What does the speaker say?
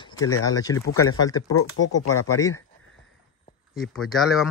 Que a la chilipuca le falte poco para parir. Y pues ya le vamos.